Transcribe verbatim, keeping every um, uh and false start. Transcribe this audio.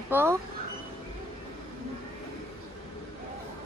People.